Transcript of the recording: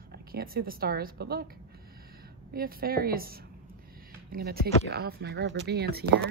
I can't see the stars, but look, we have fairies. I'm gonna take you off my rubber bands here.